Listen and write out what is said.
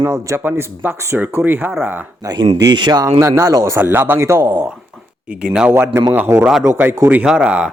Japanese boxer Kurihara na hindi siya ang nanalo sa labang ito. Iginawad ng mga hurado kay Kurihara.